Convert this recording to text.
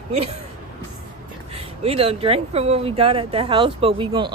We done drank from what we got at the house, but we gonna